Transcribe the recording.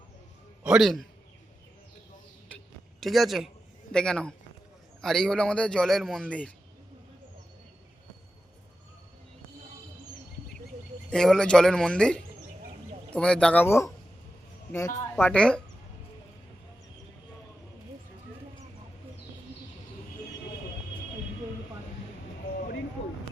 হরিণ, ঠিক আছে, দেখে নাও। আর এই হলো আমাদের জলের মন্দির, এই হলো জলের মন্দির। তোমাদের দেখাবো নেক্সট পার্টে।